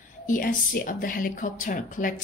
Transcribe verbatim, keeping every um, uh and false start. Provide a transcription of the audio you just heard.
E S C of the helicopter collects.